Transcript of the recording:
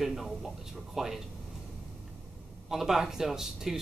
Or what is required. On the back there are two